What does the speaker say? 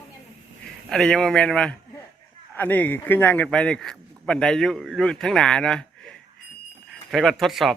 อันนี้ยังบ่แม่นมา อันนี้คือย่างขึ้นไปนี่บันไดอยู่ทางหน้านะ เรียกว่าทดสอบ